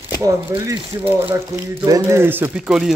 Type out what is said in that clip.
Poi un bellissimo raccoglitore. Bellissimo, piccolino.